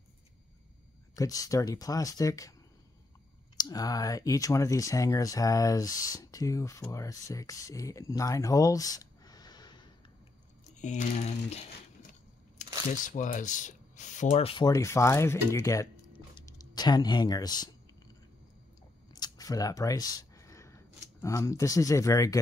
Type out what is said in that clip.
Good sturdy plastic. Each one of these hangers has 2, 4, 6, 8, 9 holes. And this was $4.45, and you get 10 hangers for that price. This is a very good